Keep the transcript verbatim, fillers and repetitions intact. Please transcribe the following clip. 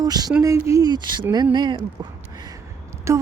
Ж не вічне небо. То.